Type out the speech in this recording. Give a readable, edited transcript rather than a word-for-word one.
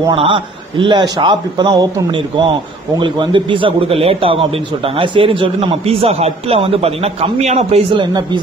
போனால் இல்லை ஷாப் இப்போ தான் ஓப்பன் பண்ணியிருக்கோம், உங்களுக்கு வந்து பீஸா கொடுக்க லேட் ஆகும் அப்படின்னு சொல்லிட்டாங்க. சரின்னு சொல்லிட்டு நம்ம பீஸா ஹட்டில் வந்து பார்த்தீங்கன்னா கம்மியான ப்ரைஸில் என்ன பீஸா.